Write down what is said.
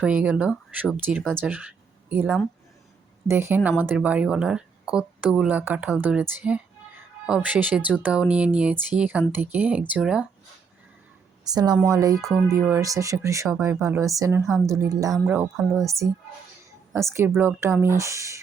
হয়ে গেল, সবজির বাজার গেলাম। দেখেন আমাদের বাড়িওয়ালার কতগুলা কাঁঠাল ধরেছে। অবশেষে জুতাও নিয়ে নিয়েছি এখান থেকে এক জোড়া। আসসালামু আলাইকুম ভিউয়ার্স, আশা করি সবাই ভালো আছেন। আলহামদুলিল্লাহ আমরাও ভালো আছি। আজকের ব্লগটা আমি